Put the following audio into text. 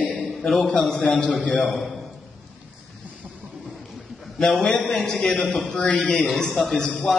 It all comes down to a girl. Now, we've been together for 3 years, but there's one